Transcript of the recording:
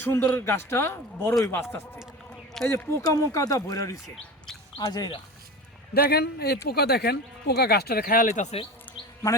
সুন্দর গাছটা বড় হইব আস্তে আস্তে। এই যে পোকা মোকা দা ভরে রইছে আজাইরা, দেখেন এই পোকা, দেখেন পোকা গাছটারে খেয়াল হইতাছে। মানে।